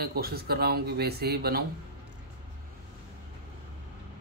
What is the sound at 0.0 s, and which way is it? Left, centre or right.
Speech, right.